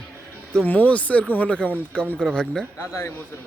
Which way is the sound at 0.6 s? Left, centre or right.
Centre.